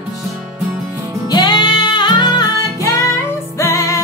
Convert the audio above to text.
Yeah, I guess that.